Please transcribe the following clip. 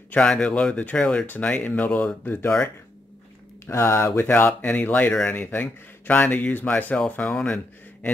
Trying to load the trailer tonight in the middle of the dark without any light or anything, trying to use my cell phone and